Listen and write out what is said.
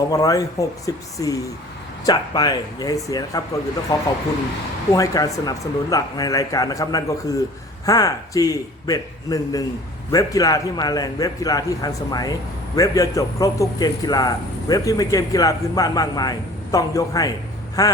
2564 จัดไปอย่าให้เสียนะครับก่อนอื่นต้องขอขอบคุณผู้ให้การสนับสนุนหลักในรายการนะครับ นั่นก็คือ 5G Bet 11 เว็บกีฬาที่มาแรงเว็บกีฬาที่ทันสมัย เว็บเดียวจบครบทุกเกมกีฬา เว็บที่มีเกมกีฬาพื้นบ้านมากมาย ต้องยกให้